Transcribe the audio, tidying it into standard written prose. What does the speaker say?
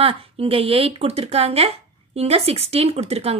இங்கே 8 கொடுத்துருக்காங்க, இங்கே 16 கொடுத்துருக்காங்க.